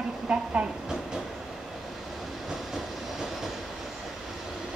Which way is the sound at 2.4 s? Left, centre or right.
Centre.